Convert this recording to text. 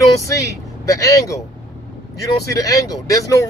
Don't see the angle. You don't see the angle. There's no